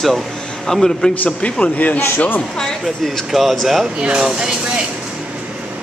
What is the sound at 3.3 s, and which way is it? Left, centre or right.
Speech, centre.